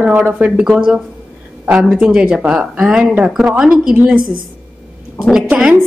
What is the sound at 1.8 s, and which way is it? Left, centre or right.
A woman's voice, centre.